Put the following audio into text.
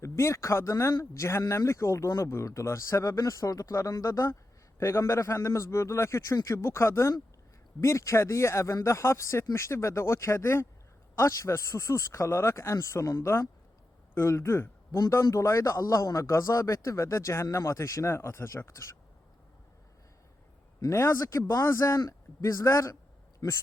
Bir kadının cehennemlik olduğunu buyurdular. Sebebini sorduklarında da Peygamber Efendimiz buyurdular ki çünkü bu kadın bir kediyi evinde hapsetmişti ve de o kedi aç ve susuz kalarak en sonunda öldü. Bundan dolayı da Allah ona gazap etti ve de cehennem ateşine atacaktır. Ne yazık ki bazen bizler